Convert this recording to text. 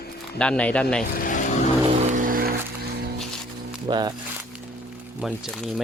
ด้านในด้านใน ว่า มันจะมีไหม